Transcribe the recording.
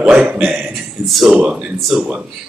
White man, and so on and so on.